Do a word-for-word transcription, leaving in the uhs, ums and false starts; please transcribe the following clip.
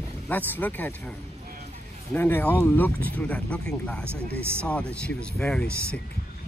Let's look at her. And then they all looked through that looking glass and they saw that she was very sick.